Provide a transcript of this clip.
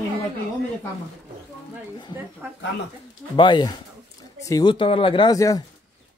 Igual que yo, mire, cama. Cama. Vaya, si gusta dar las gracias.